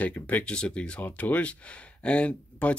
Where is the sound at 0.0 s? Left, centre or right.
Left.